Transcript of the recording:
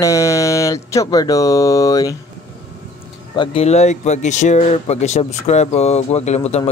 Chopper Doy. Paki-like, paki-share, paki-subscribe o huwag kalimutan.